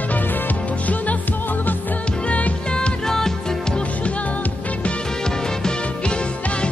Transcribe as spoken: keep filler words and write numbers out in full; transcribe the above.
Boşuna solmasın renkler artık boşuna. İster.